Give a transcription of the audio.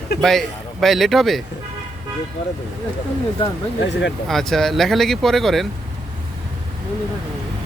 ভাই ভাই লেট হবে? আচ্ছা, লেখালেখি পরে করেন।